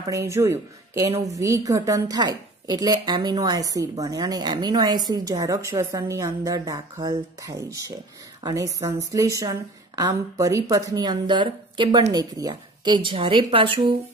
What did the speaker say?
આપણે જોયું કે એનું વિઘટન થાય એટલે એમિનો એસિડ બને અને એમિનો એસિડ જારક શ્વસનની અંદર દાખલ થાય છે. અને સંશ્લેષણ આમ પરિપથની અંદર કે બંને ક્રિયા કે જ્યારે પાછું.